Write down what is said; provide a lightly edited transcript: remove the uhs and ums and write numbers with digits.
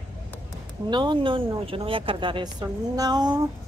No, no, no, yo no voy a cargar eso, no.